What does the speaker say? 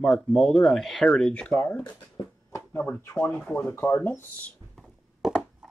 Mark Mulder on a heritage card. Number 20 for the Cardinals.